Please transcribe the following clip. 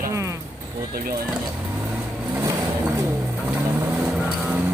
Putol yung ano niya.